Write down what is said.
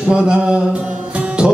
Bana.